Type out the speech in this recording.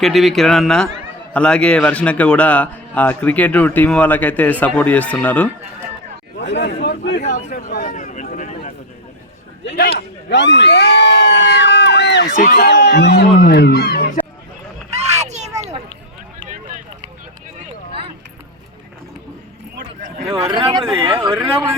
KTV Kiran అన్న అలాగే వర్షినక్క కూడా ఆ క్రికెట్ టీం వాళ్ళకైతే సపోర్ట్ చేస్తున్నారు. 6.